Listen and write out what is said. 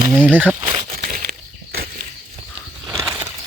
ไงเลยครับ